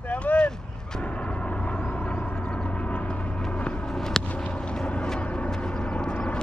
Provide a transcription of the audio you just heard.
7.